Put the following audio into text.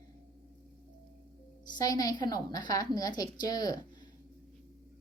ไส้ในขนมนะคะ เนื้อ texture